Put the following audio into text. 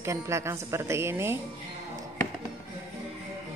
Bagian belakang seperti ini.